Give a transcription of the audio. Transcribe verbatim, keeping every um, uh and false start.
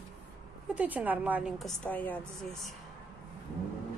Вот эти нормальненько стоят здесь.